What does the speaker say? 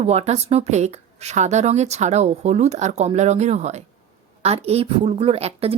Water snowflake সাদা রঙের ছাড়াও হলুদ আর কমলা রঙেরও হয়। আর এই ফুলগুলোর একটা